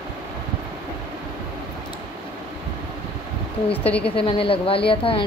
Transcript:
तो इस तरीके से मैंने लगवा लिया था।